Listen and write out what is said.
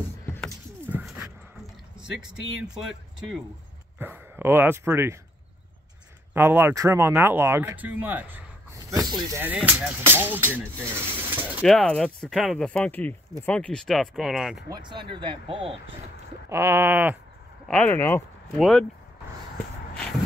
16 foot 2. Oh, that's pretty. Not a lot of trim on that log. Not too much. Especially that end has a bulge in it there. Yeah, that's the kind of the funky stuff going on. What's under that bulge? I don't know. Wood?